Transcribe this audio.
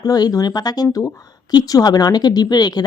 এই ধনেপাতা কিন্তু কিচ্ছু হবে না, অনেকে ডিপে রেখে।